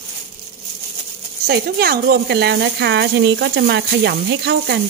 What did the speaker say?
ใส่ทุกอย่างรวมกันแล้วนะคะ ทีนี้ก็จะมาขยำให้เข้ากัน